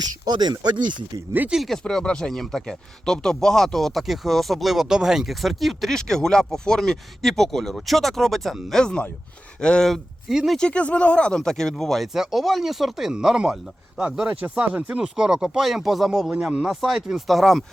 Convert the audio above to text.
Один, однісінький, не тільки з Преображенням таке. Тобто багато таких особливо довгеньких сортів трішки гуля по формі і по кольору. Що так робиться, не знаю. І не тільки з виноградом таке відбувається. Овальні сорти нормально. Так, до речі, саджанці, ну, скоро копаємо по замовленням на сайт, в інстаграм.